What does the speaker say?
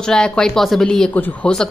रहा है, quite possibly ये कुछ हो सकता।